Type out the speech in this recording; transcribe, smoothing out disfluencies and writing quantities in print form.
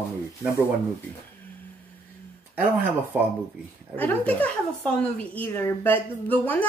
Movie. Number one movie. I don't have a fall movie. I don't think I have a fall movie either, but the one that